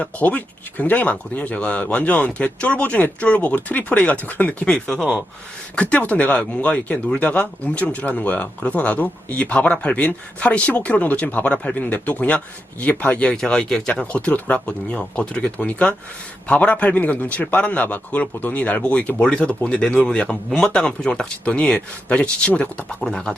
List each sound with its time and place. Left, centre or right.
0.0 s speech: left
5.7 s speech: left